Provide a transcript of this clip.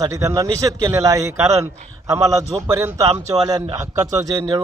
त्यांना निषेध केलेला आहे. कारण आम्हाला जोपर्यंत आमच्यावाल्या हक्काचं जे.